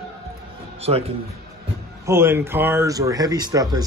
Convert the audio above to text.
So I can pull in cars or heavy stuff as